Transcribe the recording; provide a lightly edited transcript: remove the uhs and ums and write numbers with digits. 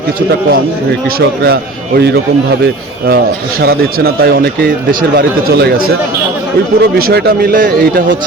কিছুটা কম, কৃষকরা ওই রকমভাবে সাড়া দিচ্ছে না, তাই অনেকেই দেশের বাড়িতে চলে গেছে। ওই পুরো বিষয়টা মিলে এইটা হচ্ছে।